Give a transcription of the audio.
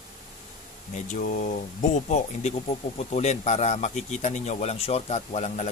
Medyo buo po, hindi ko po puputulin para makikita ninyo walang shortcut, walang nalagay.